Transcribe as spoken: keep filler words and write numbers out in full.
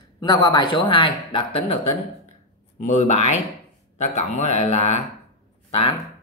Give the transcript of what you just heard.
Chúng ta qua bài số hai, đặt tính được tính mười bảy ta cộng với lại là tám.